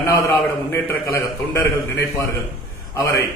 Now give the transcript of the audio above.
அண்ணா திராவிட முன்னேற்ற கழக தொண்டர்கள் நினைப்பார்கள். அவரை.